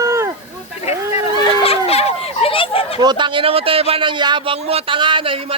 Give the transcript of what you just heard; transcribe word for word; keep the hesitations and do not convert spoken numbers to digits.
Putang ina mo, Teban, ang yabang mo, tanga, nahimat.